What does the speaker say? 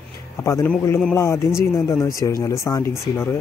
അപ്പോൾ അതിന് മുകളിൽ നമ്മൾ ആദ്യം ചെയ്യുന്നത് എന്താണെന്ന് വെച്ച് കഴിഞ്ഞാൽ സാൻഡിങ് സീലർ.